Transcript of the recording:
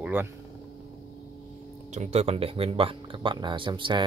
Luôn. Chúng tôi còn để nguyên bản, các bạn xem xe.